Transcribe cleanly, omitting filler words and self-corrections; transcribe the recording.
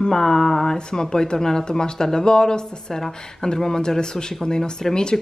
Ma insomma poi tornerà Tomasz dal lavoro, stasera andremo a mangiare sushi con dei nostri amici.